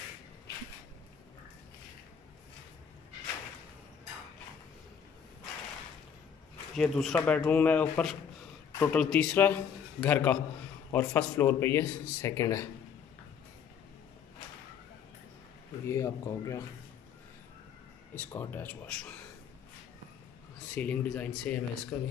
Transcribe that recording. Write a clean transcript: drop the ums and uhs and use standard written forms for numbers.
ये दूसरा बेडरूम है ऊपर, टोटल तीसरा घर का, और फर्स्ट फ्लोर पे ये सेकंड है। ये आपका हो गया इसका attach washroom, ceiling design same है इसका भी।